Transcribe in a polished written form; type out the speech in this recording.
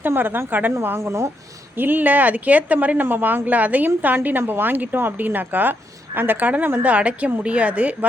மாதிரி தான் கடன் வாங்கணும். இல்லை அதுக்கேற்ற மாதிரி நம்ம வாங்கலை, அதையும் தாண்டி நம்ம வாங்கிட்டோம் அப்படின்னாக்கா அந்த கடனை வந்து அடைக்க முடியாது.